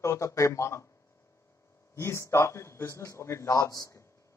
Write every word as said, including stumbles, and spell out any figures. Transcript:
होता पैमाना। He started business on a large scale.